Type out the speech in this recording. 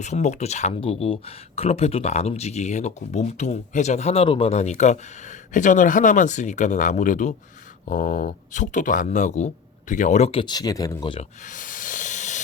손목도 잠그고 클럽 헤드도 안 움직이게 해놓고 몸통 회전 하나로만 하니까, 회전을 하나만 쓰니까는 아무래도 속도도 안 나고 되게 어렵게 치게 되는 거죠.